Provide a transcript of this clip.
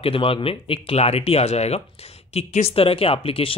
आपके दिमाग में एक क्लैरिटी आ जाएगा कि किस तरह के एप्लीकेशन।